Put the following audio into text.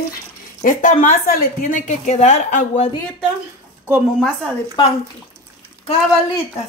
Esta masa le tiene que quedar aguadita como masa de panque. Cabalita.